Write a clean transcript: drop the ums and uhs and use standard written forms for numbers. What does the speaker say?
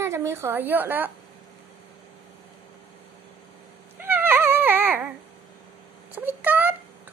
น่าจะมีขายเยอะแล้ว สวัสดีครับ